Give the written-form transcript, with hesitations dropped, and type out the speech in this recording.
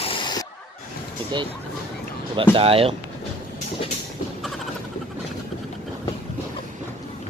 Okay guys, baba tayo.